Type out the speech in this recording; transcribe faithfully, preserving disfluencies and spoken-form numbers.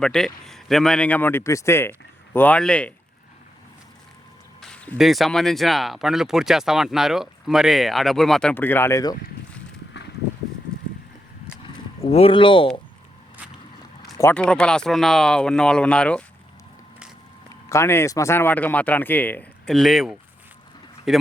కాబట్టి remaining amount ఇప్పిస్తే వాళ్ళే దీనికి సంబంధించిన పనులు పూర్తి చేస్తామంటున్నారు. మరి ఆ డబ్బులు మాత్రం ఇప్పటికి రాలేదు. ఊరిలో కోట్ల రూపాయల ఆస్తులు ఉన్న ఉన్న వాళ్ళు ఉన్నారు, కానీ శ్మశాన వాటికలు మాత్రానికి లేవు. ఇది.